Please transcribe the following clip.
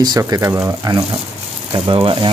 Besok kita bawa kita bawa yang.